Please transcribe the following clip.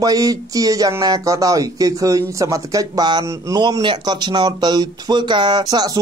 បីជាយ៉ាងណាក៏ដោយ គេឃើញសមត្ថកិច្ចបាននាំអ្នកកត់ឆ្នោតទៅធ្វើការសាកសួរ។